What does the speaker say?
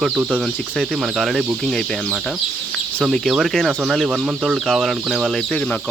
2006 అయితే మనకు already booking అయిపోయాయి అనమాట. సో మీకు ఎవరికైనా సొనాలి 1 మంత్ ఓల్డ్ కావాలనుకునే వాళ్ళైతే నాకు.